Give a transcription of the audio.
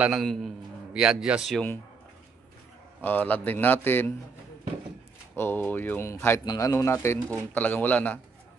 Nang i-adjust yung landing natin o yung height ng ano natin kung talagang wala na.